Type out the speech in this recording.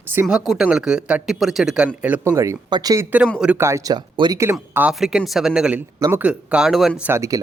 സിംഹക്കൂട്ടങ്ങൾക്ക് തട്ടിപ്പറിച്ചെടുക്കാൻ എളുപ്പം കഴിയും. പക്ഷേ ഇത്തരം ഒരു കാഴ്ച ഒരിക്കലും ആഫ്രിക്കൻ സവന്നകളിൽ നമുക്ക് കാണുവാൻ സാധിക്കില്ല.